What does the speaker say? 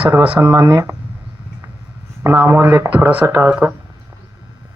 सर्व सन्मान्य, नामोल्लेख थोडासा टाळतो.